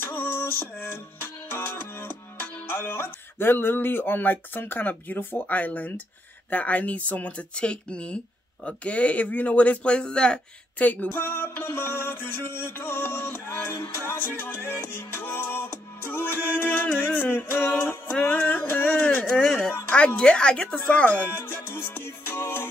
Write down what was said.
They're literally on like some kind of beautiful island that I need someone to take me. Okay, if you know where this place is at, take me. I get the song.